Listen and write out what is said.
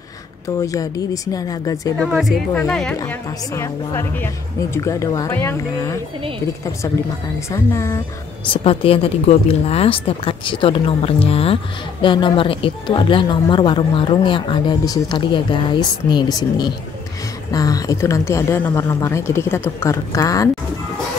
Tuh, jadi di sini ada gazebo-gazebo ya di atas sawah. Ini juga ada warungnya. Jadi kita bisa beli makanan di sana. Seperti yang tadi gue bilang, setiap karcis itu ada nomornya, dan nomornya itu adalah nomor warung-warung yang ada di situ tadi ya guys. Nih di sini. Nah, itu nanti ada nomor-nomornya, jadi kita tukarkan.